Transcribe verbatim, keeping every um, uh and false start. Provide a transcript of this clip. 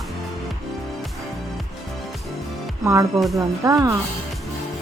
ಮಾಡ್ಬೋದು ಅಂತ.